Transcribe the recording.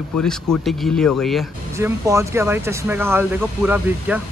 पूरी स्कूटी गीली हो गई है। जिम पहुंच गया भाई, चश्मे का हाल देखो पूरा भीग गया।